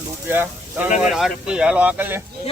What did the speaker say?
રૂપિયા ત્રણ વાર આરતી. હાલો, આકલે.